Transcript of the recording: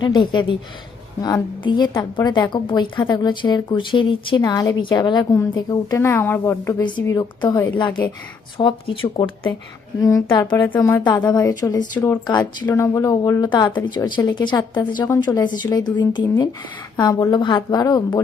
ঢেকে দিই। দিয়ে তারপরে দেখো বই খাতাগুলো ছেলের গুছিয়ে দিচ্ছি, নাহলে বিকালবেলা ঘুম থেকে উঠে না আমার বড্ড বেশি বিরক্ত হয়ে লাগে সব কিছু করতে। তারপরে তো আমার দাদা ভাইও চলে এসেছিলো, ওর কাজ ছিল না বলে ও বললো তাড়াতাড়ি ছেলেকে ছাড়তে আসে, যখন চলে এসেছিলো এই দুদিন তিন দিন, বললো ভাত বাড়ো।